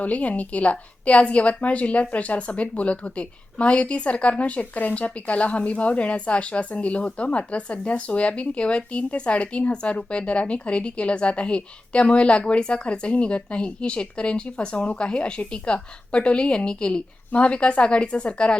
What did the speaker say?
पटोले यांनी केला. ते आज यवतमाळ जिल्ह्यात प्रचारसभेत बोलत होते. महायुती सरकारनं शेतकऱ्यांच्या पिकाला हमीभाव देण्याचं आश्वासन दिलं होतं. मात्र सध्या सोयाबीन केवळ 3,000 ते 3,500 रुपये दराने खरेदी केलं जात आहे. त्यामुळे लागवडीचा खर्चही निघत नाही. ही शेतकऱ्यांची फसवणूक आहे, अशी टीका पटोले यांनी केली. महाविकास आघाडीचं सरकार.